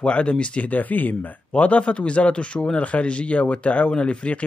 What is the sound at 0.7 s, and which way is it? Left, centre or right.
Speech, left.